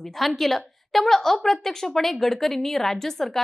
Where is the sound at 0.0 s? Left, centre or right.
Centre.